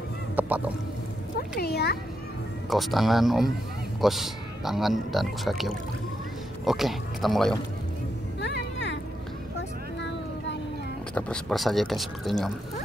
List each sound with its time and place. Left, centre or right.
0.4 s a sound: centre
1.6 s a child's voice: left
2.7 s speech: centre
8.4 s music: left
9.6 s vehicle: left
11.1 s speech: centre